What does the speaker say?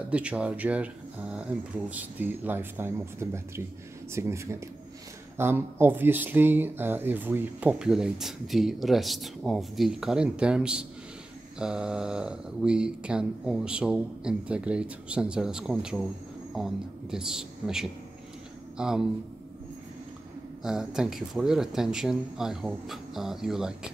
The charger improves the lifetime of the battery significantly. Obviously, if we populate the rest of the current terms, we can also integrate sensorless control on this machine. Thank you for your attention. I hope you like.